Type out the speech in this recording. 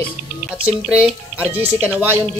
At siyempre, RGC Kanawayon.